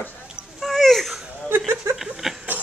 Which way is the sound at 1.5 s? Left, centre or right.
Right.